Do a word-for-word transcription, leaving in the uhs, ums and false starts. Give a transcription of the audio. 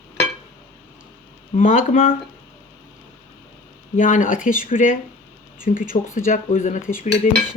Magma yani ateş küre. Çünkü çok sıcak, o yüzden ateş küre demişler.